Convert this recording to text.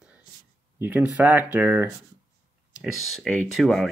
You can factor a 2 out.